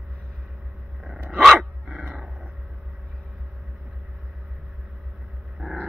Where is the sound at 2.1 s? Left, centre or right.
Right.